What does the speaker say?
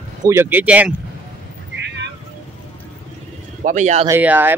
Khu vực nghĩa trang. Và bây giờ thì em.